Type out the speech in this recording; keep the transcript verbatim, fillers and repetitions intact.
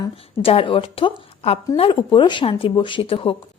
যার অর্থ আপনার উপরও শান্তি বর্ষিত হোক।